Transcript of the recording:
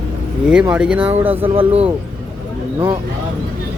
ఏం అడిగినా కూడా అసలు వాళ్ళు నో.